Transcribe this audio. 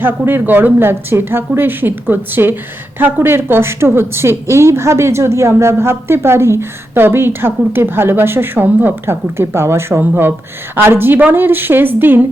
ঠাকুরের গরম লাগছে, ঠাকুরের শীত করছে, ঠাকুরের কষ্ট হচ্ছে, এইভাবে যদি আমরা ভাবতে পারি তবেই ঠাকুরকে ভালোবাসা সম্ভব, ঠাকুরকে পাওয়া সম্ভব। আর জীবনের শেষ দিন।